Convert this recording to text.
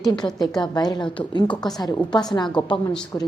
ఇంట్లో తెగ వైరల్ అవుతూ ఇంకొకసారి ఉపాసన గొప్ప మనసు గురించి.